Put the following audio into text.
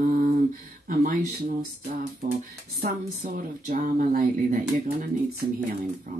Emotional stuff or some sort of drama lately that you're going to need some healing from.